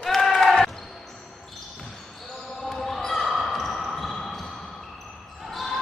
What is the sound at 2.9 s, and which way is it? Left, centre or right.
Basketball bounce, centre.